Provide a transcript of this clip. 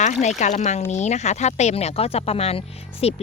ในกะละมังนี้นะคะ ถ้าเต็มเนี่ยก็จะประมาณ 10